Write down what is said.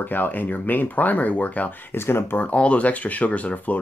Workout and your main primary workout is going to burn all those extra sugars that are floating.